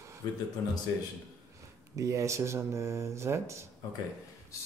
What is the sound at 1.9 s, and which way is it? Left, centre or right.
Speech, right.